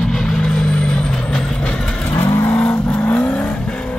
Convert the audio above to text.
(no speech)